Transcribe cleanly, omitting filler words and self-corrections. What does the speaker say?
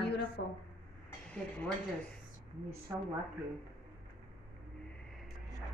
Beautiful. They're gorgeous. You're so lucky.